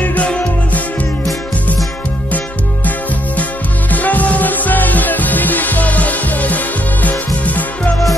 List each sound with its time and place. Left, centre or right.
3.9 s music: left